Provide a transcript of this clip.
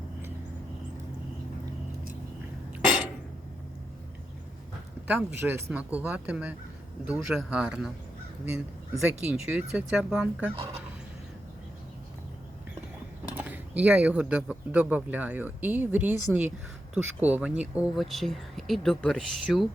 Так вже смакуватиме дуже гарно. Він закінчується, ця банка. Я його додаю і в різні тушковані овочі, і до борщу.